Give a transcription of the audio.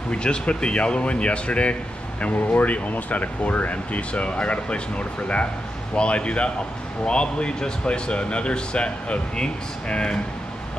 We just put the yellow in yesterday and we're already almost at a quarter empty, so I got to place an order for that. While I do that, I'll probably just place another set of inks and